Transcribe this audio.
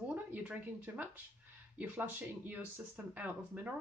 Water, you're drinking too much, you're flushing your system out of minerals.